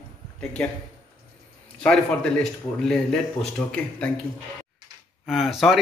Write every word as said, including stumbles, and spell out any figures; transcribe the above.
Take care. Sorry for the late late post. Okay, thank you. Sorry.